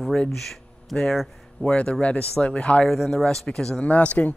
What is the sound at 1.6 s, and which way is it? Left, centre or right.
Speech, centre.